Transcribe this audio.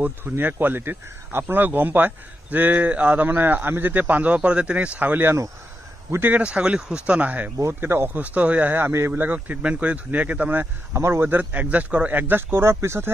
বহুত ধুনীয়া কোৱালিটিৰ। আপোনালোকে গম পায় যে তাৰমানে আমি যেতিয়া পাঞ্জাৱৰ পৰা যেতিয়া নেকি ছাগলী আনো, গোটেইকেইটা ছাগলী সুস্থ নাহে, বহুতকেইটা অসুস্থ হৈ আহে। আমি এইবিলাকক ট্ৰিটমেণ্ট কৰি ধুনীয়াকৈ তাৰমানে আমাৰ ৱেডাৰত এডজাষ্ট কৰোঁ। এডজাষ্ট কৰোৱাৰ পিছতহে।